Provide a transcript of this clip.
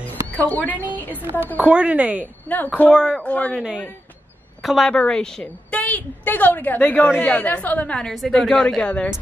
Coordinate, isn't that the word? Coordinate. No. Coordinate. Collaboration. They go together. They go together. That's all that matters. They go together.